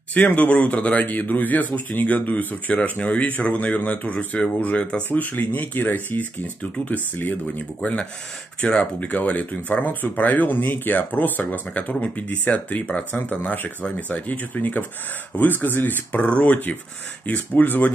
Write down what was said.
Всем доброе утро, дорогие друзья. Слушайте, негодую со вчерашнего вечера. Вы, наверное, тоже все уже это слышали. Некий Российский институт исследований буквально вчера опубликовали эту информацию, провел некий опрос, согласно которому 53% наших с вами соотечественников высказались против использования